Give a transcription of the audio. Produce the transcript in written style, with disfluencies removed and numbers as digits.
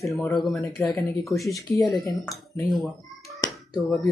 Filmora को मैंने crack करने की कोशिश की है लेकिन नहीं हुआ। तो अभी।